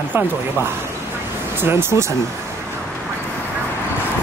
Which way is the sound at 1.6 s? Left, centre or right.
Right.